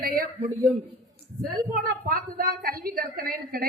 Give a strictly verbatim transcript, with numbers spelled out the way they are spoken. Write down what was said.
முடியும். செல்போனை பார்த்து தான் கல்வி கற்கிறேன்னு கிடையாது.